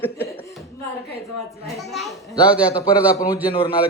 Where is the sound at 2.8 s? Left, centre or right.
Centre.